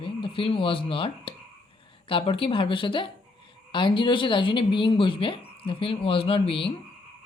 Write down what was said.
The film was not, তারপর কি ভার্বের সাথে আইএনজি রয়েছে, তার জন্য বিইং বসবে। The film was not being.